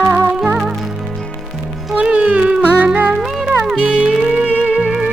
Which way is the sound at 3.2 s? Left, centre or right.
Centre.